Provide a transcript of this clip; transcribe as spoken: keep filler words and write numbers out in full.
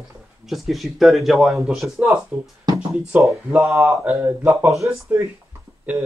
Wszystkie shiftery działają do szesnastu, czyli co? Dla, e, dla parzystych.